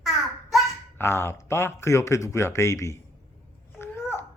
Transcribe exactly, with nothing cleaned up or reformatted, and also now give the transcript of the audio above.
아빠. 아빠? 그 옆에 누구야, baby?